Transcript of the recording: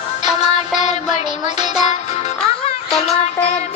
टमाटर बड़े मजेदार, आहा टमाटर।